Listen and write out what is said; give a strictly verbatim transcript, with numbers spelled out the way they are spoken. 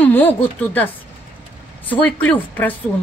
Могут туда свой клюв просунуть.